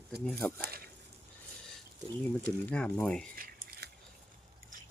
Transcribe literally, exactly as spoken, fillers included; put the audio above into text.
ตรงนี้ครับ ตรงนี้มันจะมีน้ำหน่อย